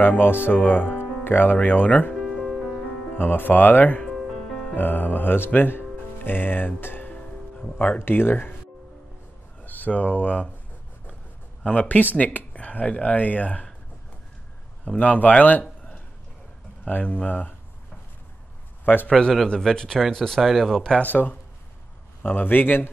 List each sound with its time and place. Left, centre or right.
0.0 s speech: left
2.3 s music: centre
3.2 s speech: left
4.1 s music: centre
4.7 s speech: left
9.6 s speech: left
11.6 s speech: left
12.0 s speech: left
14.9 s speech: left
16.9 s speech: left
19.0 s speech: centre
21.0 s speech: left